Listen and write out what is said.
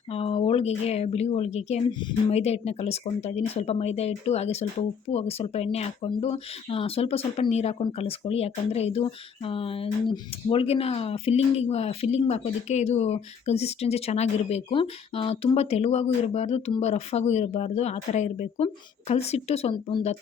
ಹೋಳ್ಗೆಗೆ, ಬಿಳಿ ಹೋಳ್ಗೆಗೆ ಮೈದಾ ಹಿಟ್ಟನ್ನ ಕಲಿಸ್ಕೊತಾ ಇದ್ದೀನಿ. ಸ್ವಲ್ಪ ಮೈದಾ ಹಿಟ್ಟು, ಹಾಗೆ ಸ್ವಲ್ಪ ಉಪ್ಪು, ಹಾಗೆ ಸ್ವಲ್ಪ ಎಣ್ಣೆ ಹಾಕ್ಕೊಂಡು ಸ್ವಲ್ಪ ಸ್ವಲ್ಪ ನೀರು ಹಾಕ್ಕೊಂಡು ಕಲಿಸ್ಕೊಳ್ಳಿ. ಯಾಕಂದರೆ ಇದು ಹೋಳ್ಗೆನ ಫಿಲ್ಲಿಂಗ್ ಹಾಕೋದಕ್ಕೆ ಇದು ಕನ್ಸಿಸ್ಟೆನ್ಸಿ ಚೆನ್ನಾಗಿರಬೇಕು. ತುಂಬ ತೆಳುವಾಗೂ ಇರಬಾರ್ದು, ತುಂಬ ರಫಾಗೂ ಇರಬಾರ್ದು, ಆ ಥರ ಇರಬೇಕು. ಕಲಸಿಟ್ಟು ಸ್ವಲ್ಪ ಒಂದು.